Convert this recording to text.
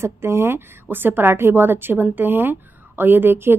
सकते हैं, उससे पराठे बहुत अच्छे बनते हैं। और ये देखिए।